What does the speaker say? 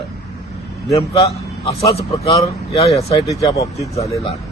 नेमका असाच प्रकार या SITच्या बाबतीत झालेला आहे.